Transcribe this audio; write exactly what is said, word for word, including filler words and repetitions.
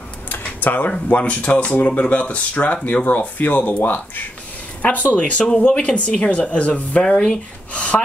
Tyler, why don't you tell us a little bit about the strap and the overall feel of the watch? Absolutely. So what we can see here is a, is a very high